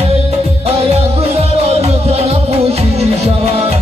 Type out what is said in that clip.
آیا گذرا رو تنه پوشی چی شود؟